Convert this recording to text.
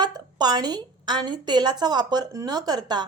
पाणी आणि तेलाचा वापर न करता.